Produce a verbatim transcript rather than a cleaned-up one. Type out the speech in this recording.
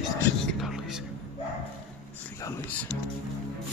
Deixa eu desligar a luz. Desligar a luz.